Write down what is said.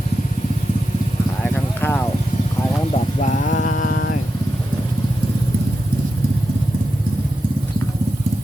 ขายทั้งข้าว ขายทั้งดอกไม้